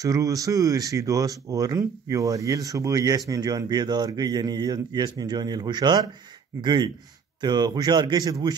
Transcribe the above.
سُہ روٗز سٲرسٕے دۄہَس اورٕ یور۔ ییٚلہِ صُبحٲے یاسمیٖن جان بیدار گٔے، یعنی یاسمیٖن جان ییٚلہِ ہُشار گٔے، تہٕ ہُشار گٔژھِتھ وٕچھ۔